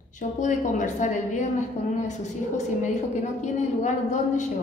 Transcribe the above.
Yo pude conversar el viernes con uno de sus hijos y me dijo que no tiene lugar donde llevar.